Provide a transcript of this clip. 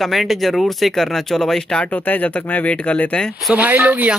Comment जरूर से करना। चलो भाई स्टार्ट होता है, जब तक मैं वेट कर लेते हैं। सो भाई लोग यहाँ।